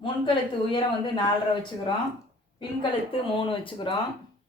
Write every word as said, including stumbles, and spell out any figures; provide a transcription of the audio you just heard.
முன்கழுத்து உயரம் வந்து நாலரை வச்சுக்கிறோம். பின்கழுத்து மூணு வச்சுக்கிறோம்.